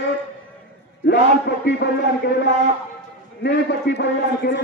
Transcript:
लाल पट्टी परिधान केलेला, निळी पट्टी परिधान केलेला.